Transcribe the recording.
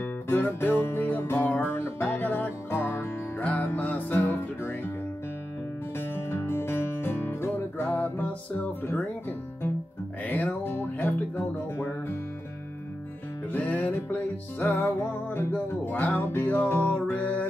Gonna build me a bar in the back of that car, drive myself to drinking. Gonna drive myself to drinking, and I won't have to go nowhere. 'Cause any place I wanna go, I'll be already.